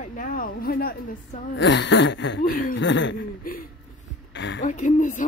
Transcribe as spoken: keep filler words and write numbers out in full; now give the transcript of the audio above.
Right now, why not in the sun? Literally. Why can this